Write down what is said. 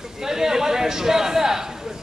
Stay there, wait for him to jab it out.